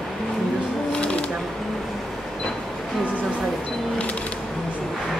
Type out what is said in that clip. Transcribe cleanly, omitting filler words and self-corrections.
你的是擦眼浆，那也是像擦眼浆。